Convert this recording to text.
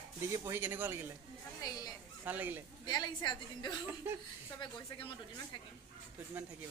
Degree পঢ়ি কেনেকুৱা লাগিলে? ভাল লাগিলে। ভাল লাগিলে। বেয়া লাগিছে আজি দিনটো, চবে গৈছেগে, মই দুদিনমান থাকিম। দুদিনমান থাকিবা।